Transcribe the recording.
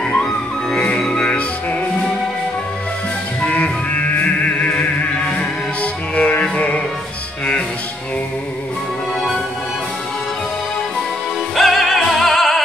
Listen to his sleigh bells in the snow.